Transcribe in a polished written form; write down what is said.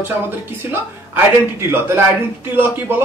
হচ্ছে আমাদের কি ছিল? আইডেন্টিটি ল। তাহলে আইডেন্টিটি ল কি বলো?